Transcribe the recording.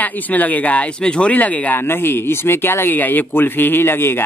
इसमें लगेगा, इसमें झोरी लगेगा नहीं, इसमें क्या लगेगा, ये कुल्फी ही लगेगा।